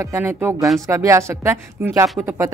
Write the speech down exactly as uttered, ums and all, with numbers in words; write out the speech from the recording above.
सकता है, नहीं तो गन्स का भी आ सकता है, क्योंकि आपको तो पता।